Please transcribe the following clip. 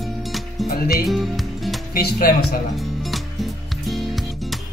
हल्दी, fish fry मसाला.